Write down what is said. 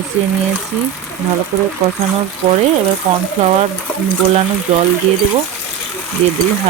কষিয়ে নিয়েছি। ভালো করে কষানোর পরে এবার কর্নফ্লাওয়ার গোলানো জল দিয়ে দেবো। দিয়ে দিলে।